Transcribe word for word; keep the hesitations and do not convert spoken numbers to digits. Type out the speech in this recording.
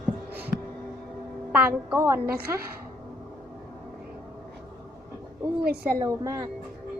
ปังก้อนนะคะ อุ้ย slow มาก